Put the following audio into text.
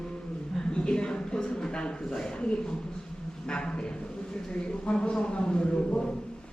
이게 반포성당 그거야. 이게 반포성당. 마크야. 반포성당 누르고.